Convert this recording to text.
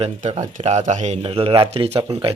काहीतरी आज आहे. रात्रीचा पण काय.